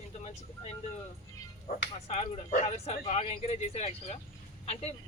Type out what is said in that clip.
ఇంత మంచి అండ్ మా సార్ కూడా, ఫాదర్ సార్ బాగా ఎంకరేజ్ చేశారు యాక్చువల్గా. అంటే.